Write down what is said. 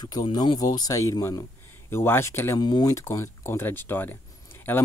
Que eu não vou sair, mano. Eu acho que ela é muito contraditória. Ela